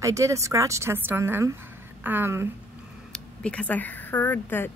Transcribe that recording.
I did a scratch test on them because I heard that